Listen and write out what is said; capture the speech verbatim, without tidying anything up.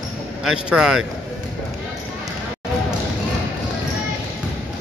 Nice try.